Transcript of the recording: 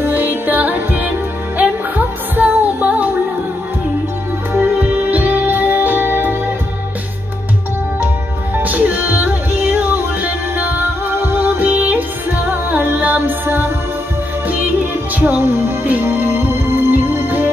Người ta đến em khóc sau bao lời khuyên. Chưa yêu lần nào biết ra làm sao, biết trong tình yêu như thế.